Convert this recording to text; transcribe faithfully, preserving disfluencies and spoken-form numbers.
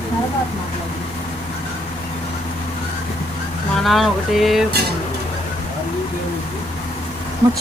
మా నాన్న ఒకటే ఫోన్.